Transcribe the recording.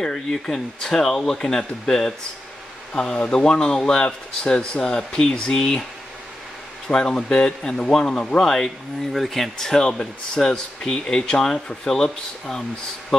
Here you can tell looking at the bits. The one on the left says PZ, it's right on the bit, and the one on the right, you really can't tell, but it says PH on it for Phillips.